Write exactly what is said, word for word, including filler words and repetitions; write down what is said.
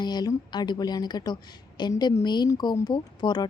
ആയാലും അടിപൊളിയാണ് കേട്ടോ. എന്റെ മെയിൻ കോംബോ പൊറോട്ട.